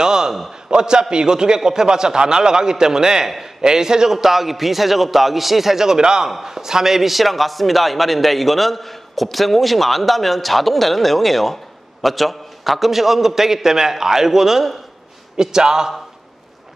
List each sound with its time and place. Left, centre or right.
0.0 s a sound: right
0.7 s a man's voice: right; by 5.9 s centre
5.9 s a man's voice: right